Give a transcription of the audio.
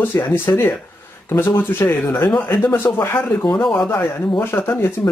يعني سريع كما سوف تشاهدون. عندما سوف أحرك هنا وأضع يعني مباشرة يتم.